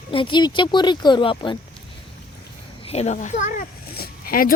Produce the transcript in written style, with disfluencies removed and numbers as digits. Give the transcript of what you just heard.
ह्याची इच्छा पुरी करू आपण. हे बघा, ह्या.